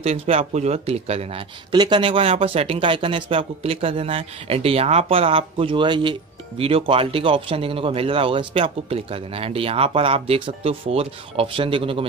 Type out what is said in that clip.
तो इस पर आपको जो है क्लिक कर देना है। क्लिक करने के बाद यहाँ पर सेटिंग का आइकन है, इस पर आपको क्लिक कर देना है। एंड यहाँ पर आपको जो है ये वीडियो क्वालिटी का ऑप्शन देखने को मिल रहा होगा, इस पर आपको क्लिक कर देना है। एंड यहाँ पर आप देख सकते हो 4 ऑप्शन देखने को मिल।